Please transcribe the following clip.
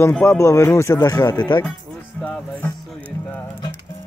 Дон Пабло вернувся до хати, так? Усталость, суета.